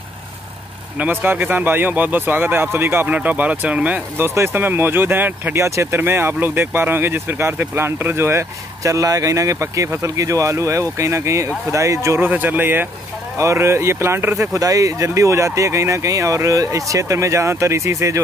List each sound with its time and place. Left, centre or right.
0.9 s speech: right
12.3 s speech: right
13.4 s speech: right